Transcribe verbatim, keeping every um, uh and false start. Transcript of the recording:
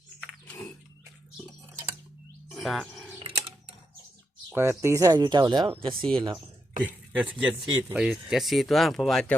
กะ ก็ตีใส่อายุเจ้าแล้วเจ็ดสี่แล้ว เดี๋ยวเจ็ดสี่ ไปเจ็ดสี่ตัวเพราะว่าเจ้า